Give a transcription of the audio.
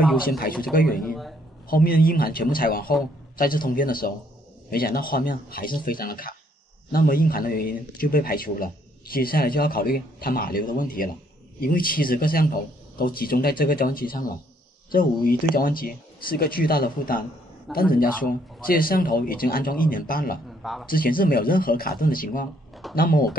优先排除这个原因。后面硬盘全部拆完后，再次通电的时候，没想到画面还是非常的卡，那么硬盘的原因就被排除了。接下来就要考虑它码流的问题了，因为70个摄像头都集中在这个交换机上了，这无疑对交换机是个巨大的负担。但人家说这些摄像头已经安装1年半了，之前是没有任何卡顿的情况。那么我。